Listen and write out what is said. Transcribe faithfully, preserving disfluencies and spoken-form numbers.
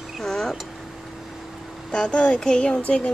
好，导到了可以用这个。